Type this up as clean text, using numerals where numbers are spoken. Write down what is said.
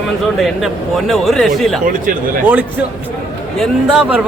കൊണ്ട് എന്റെ പൊന്നെ, ഒരു രക്ഷയില്ല. പൊളിച്ചെടുത്തു അല്ലേ? പൊളിച്ചു. എന്താ?